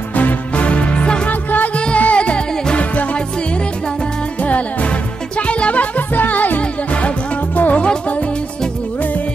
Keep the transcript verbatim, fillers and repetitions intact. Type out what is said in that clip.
Saxankaageeda ayay tahay siriqdanaan gala jacaylaba kasaayida abaaqo hortay suuray.